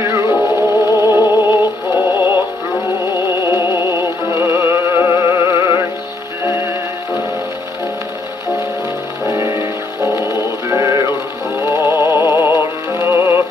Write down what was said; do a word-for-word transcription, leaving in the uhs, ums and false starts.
Lotusblume ängstlich, sich vor der Sonne.